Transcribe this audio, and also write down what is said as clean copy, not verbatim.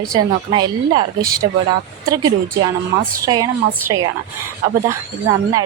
ചെയ്ത് നോക്കണം, എല്ലാവർക്കും ഇഷ്ടപ്പെടും. അത്രയ്ക്ക് രുചിയാണ്. മസ്റ്റ് ട്രൈ ആണ്, മസ്റ്റ് ട്രൈ ആണ്. അപ്പോൾ ഇതാ ഇത് നന്നായിട്ട്.